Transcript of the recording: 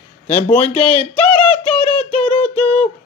10-point game. Do-do-do-do-do-do-do.